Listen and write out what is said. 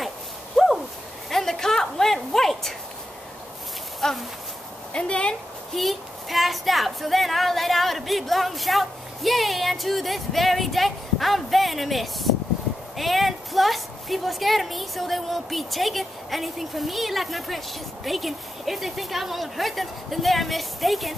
Woo! And the cop went white. And then he passed out. So then I let out a big long shout. Yay! And to this very day, I'm venomous. And plus, people are scared of me, so they won't be taking anything from me like my precious bacon. If they think I won't hurt them, then they are mistaken.